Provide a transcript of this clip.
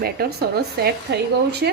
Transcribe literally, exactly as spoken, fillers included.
Better સરસ set થઈ ગયું છે.